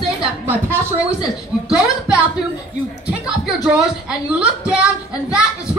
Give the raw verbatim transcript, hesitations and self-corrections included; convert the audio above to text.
Say that my pastor always says, you go to the bathroom, you take off your drawers, and you look down, and that is